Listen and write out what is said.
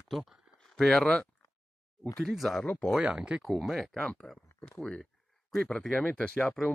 Per utilizzarlo poi anche come camper. Per cui qui praticamente si apre un